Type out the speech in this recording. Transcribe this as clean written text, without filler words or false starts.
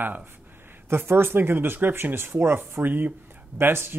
The first link in the description is for a free best